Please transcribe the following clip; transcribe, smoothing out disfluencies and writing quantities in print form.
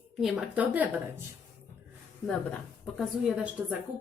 Nie ma kto odebrać. Dobra, pokazuję resztę zakupów.